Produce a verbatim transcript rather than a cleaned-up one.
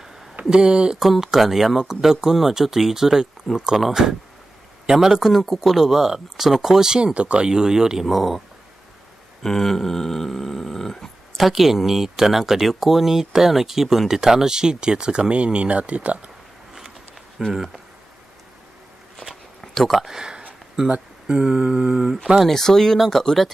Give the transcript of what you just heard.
で、今回の山田くんのはちょっと言いづらいのかな。山田くんの心は、その甲子園とかいうよりも、うーん、他県に行った、なんか旅行に行ったような気分で楽しいってやつがメインになってた。うん。とか、ま、うーん、まあね、そういうなんか裏